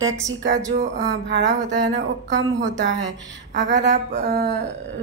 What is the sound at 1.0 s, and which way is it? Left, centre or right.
Speech, right.